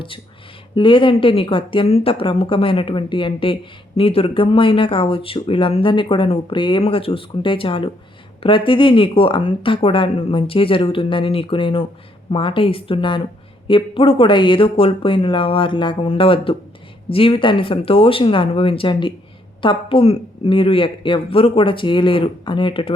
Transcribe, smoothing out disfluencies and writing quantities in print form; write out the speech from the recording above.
లేదంటే నీకు అత్యంత ప్రముఖమైనటువంటి అంటే నీ దుర్గమ్మ అయినా కావచ్చు. వీళ్ళందరినీ కూడా నువ్వు ప్రేమగా చూసుకుంటే చాలు, ప్రతిదీ నీకు అంతా కూడా మంచే జరుగుతుందని నీకు నేను మాట ఇస్తున్నాను. ఎప్పుడు కూడా ఏదో కోల్పోయిన వారిలాగా ఉండవద్దు. జీవితాన్ని సంతోషంగా అనుభవించండి. తప్పు మీరు ఎవ్వరు కూడా చేయలేరు అనేటటువంటి.